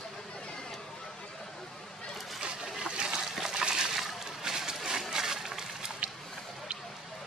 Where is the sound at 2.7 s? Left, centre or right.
Centre.